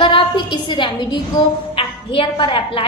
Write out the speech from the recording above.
अगर आप इस रेमेडी को हेयर पर अप्लाई